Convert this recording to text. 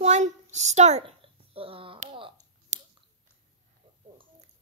1, start.